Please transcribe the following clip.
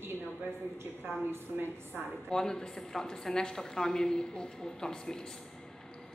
I neobvezujući pravni instrumenti savjeta. Odnosno da se nešto promijeni u tom smislu.